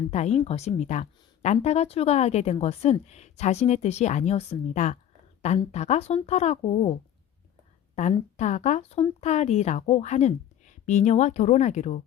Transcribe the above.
난타인 것입니다. 난타가 출가하게 된 것은 자신의 뜻이 아니었습니다. 난타가 손타리라고 하는 미녀와 결혼하기로.